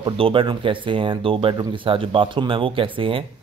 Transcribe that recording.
पर दो बेडरूम कैसे हैं, दो बेडरूम के साथ जो बाथरूम है वो कैसे हैं।